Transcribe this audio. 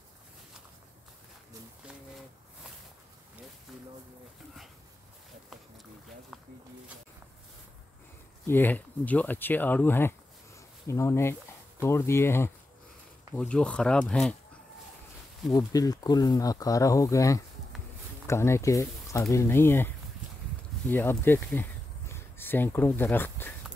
मिलते हैं next vlog में, तब तक मुझे इजाज़त दीजिएगा। ये जो अच्छे आड़ू हैं इन्होंने तोड़ दिए हैं, वो जो ख़राब हैं वो बिल्कुल नाकारा हो गए हैं, खाने के काबिल नहीं है। ये आप देख लें, सैकड़ों दरख्त।